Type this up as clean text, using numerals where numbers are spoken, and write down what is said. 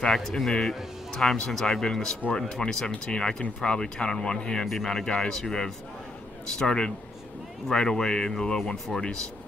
Fact, in the time since I've been in the sport in 2017, I can probably count on one hand the amount of guys who have started right away in the low 140s.